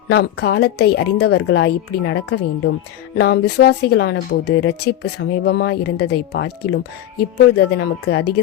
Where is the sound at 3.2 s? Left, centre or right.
Left.